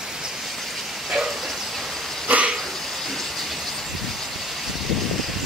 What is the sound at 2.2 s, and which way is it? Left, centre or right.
Dog, right.